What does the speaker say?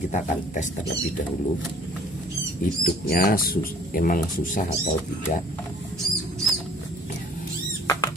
Kita akan tes terlebih dahulu hidupnya emang susah atau tidak.